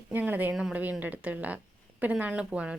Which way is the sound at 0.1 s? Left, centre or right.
Right.